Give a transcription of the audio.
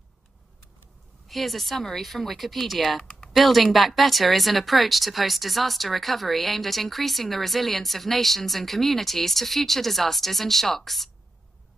Here's a summary from Wikipedia. Building Back Better is an approach to post-disaster recovery aimed at increasing the resilience of nations and communities to future disasters and shocks.